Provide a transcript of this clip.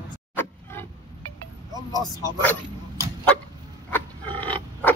يلا اصحى بقى.